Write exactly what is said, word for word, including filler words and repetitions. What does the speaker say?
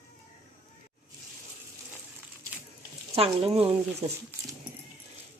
चांगलं मळून घ्यायचं असं.